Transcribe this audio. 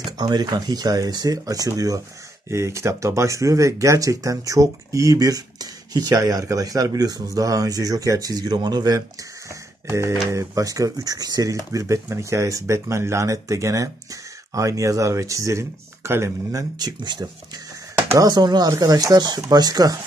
Amerikan hikayesi açılıyor. Kitapta başlıyor ve gerçekten çok iyi bir hikaye arkadaşlar. Biliyorsunuz daha önce Joker çizgi romanı ve başka 3 serilik bir Batman hikayesi, Batman Lanet de gene aynı yazar ve çizerin kaleminden çıkmıştı. Daha sonra arkadaşlar başka